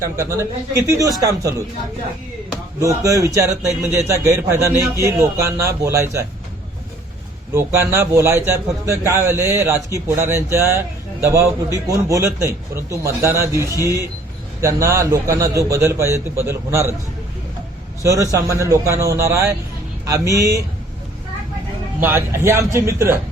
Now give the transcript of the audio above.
काम करणार नाही. किती दिवस काम चालू होतं? लोक विचारत नाहीत, म्हणजे याचा गैरफायदा नाही की लोकांना बोलायचं आहे, लोकांना बोलायचं आहे. फक्त काय झाले, राजकीय पुढाऱ्यांच्या दबावापोटी कोण बोलत नाही, परंतु मतदाना दिवशी त्यांना लोकांना जो बदल पाहिजे तो बदल होणारच, सर्वसामान्य लोकांना होणार आहे. हे आमचे मित्र.